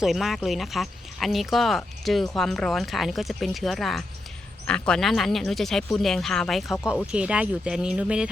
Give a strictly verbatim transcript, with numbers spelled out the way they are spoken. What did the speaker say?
สวยมากเลยนะคะ อันนี้ก็เจอความร้อนค่ะ อันนี้ก็จะเป็นเชื้อรา อ่ะก่อนหน้านั้นเนี่ยนุชจะใช้ปูนแดงทาไว้เขาก็โอเคได้อยู่แต่อันนี้นุชไม่ได้